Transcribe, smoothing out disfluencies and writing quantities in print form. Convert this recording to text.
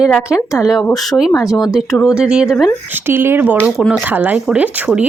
রাখেন তাহলে অবশ্যই মাঝে মধ্যে একটু রোদে দিয়ে দেবেন। স্টিলের বড় কোনো থালায় করে ছড়িয়ে।